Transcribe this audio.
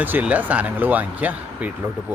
ചെല്ലുക, സാധനങ്ങൾ വാങ്ങിക്കുക, വീട്ടിലോട്ട് പോകുക.